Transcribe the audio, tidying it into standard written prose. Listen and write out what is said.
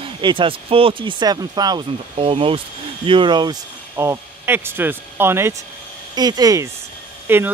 It has 47,000 almost euros of extras on it. It is in